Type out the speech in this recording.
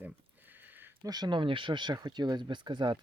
Ну, шановні, що ще хотілося би сказати.